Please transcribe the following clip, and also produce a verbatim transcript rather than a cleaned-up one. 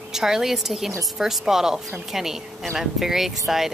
Charlie is taking his first bottle from Kenny, and I'm very excited.